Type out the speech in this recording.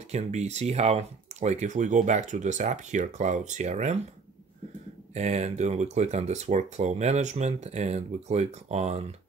It can be, see how, like if we go back to this app here, CloudCRM, and then we click on this workflow management and we click on